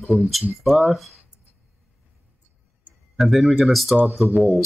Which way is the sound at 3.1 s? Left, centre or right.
Centre.